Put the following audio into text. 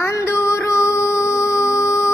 අඳුරු.